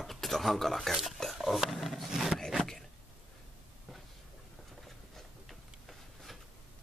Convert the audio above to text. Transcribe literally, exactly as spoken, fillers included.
Tätä on hankala käyttää. Olkaa hetken.